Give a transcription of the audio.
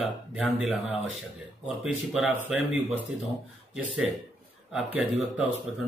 ध्यान दिलाना आवश्यक है और पेशी पर आप स्वयं भी उपस्थित हों, जिससे आपके अधिवक्ता उस प्रकरण।